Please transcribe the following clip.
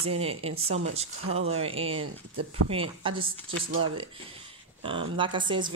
In it and so much color and the print. I just love it. Like I said, it's